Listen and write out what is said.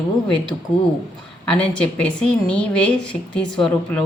వెతుకు అని చెప్పేసి, నీవే శక్తి స్వరూపులు.